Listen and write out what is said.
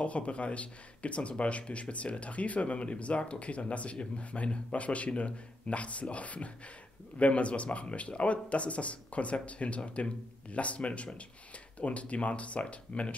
Verbraucherbereich gibt es dann zum Beispiel spezielle Tarife, wenn man eben sagt, okay, dann lasse ich eben meine Waschmaschine nachts laufen, wenn man sowas machen möchte. Aber das ist das Konzept hinter dem Lastmanagement und Demand-Side-Management.